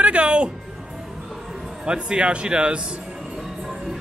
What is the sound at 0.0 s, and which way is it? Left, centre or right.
Music, right.